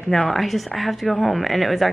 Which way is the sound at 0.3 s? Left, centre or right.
Centre.